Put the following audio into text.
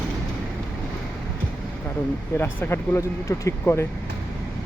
কারণ এই রাস্তাঘাটগুলো যদি একটু ঠিক করে।